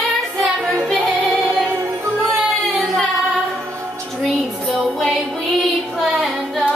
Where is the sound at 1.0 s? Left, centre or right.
Right.